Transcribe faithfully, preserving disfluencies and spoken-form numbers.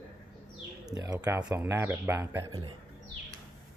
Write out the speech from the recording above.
เดี๋ยวเอากาวสองหน้าแบบบางแปะไปเลย